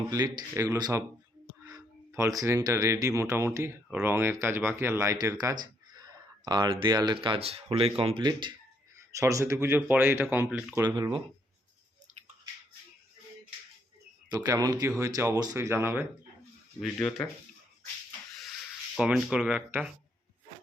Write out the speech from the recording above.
Complete. এগুলো সব ফল সিলিংটা রেডি মোটামুটি, রঙের কাজ বাকি আর লাইটের কাজ আর দেয়ালের কাজ হলেই কমপ্লিট। সরস্বতী পুজোর পরে এটা কমপ্লিট করে ফেলবো। তো কেমন কি হয়েছে অবশ্যই জানাবে ভিডিওতে, কমেন্ট করবে একটা।